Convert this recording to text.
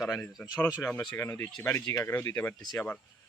চারা নিতে চান, সরাসরি আমরা সেখানেও দিচ্ছি, বাণিজ্যিক আকারেও দিতে পারতেছি। আবার।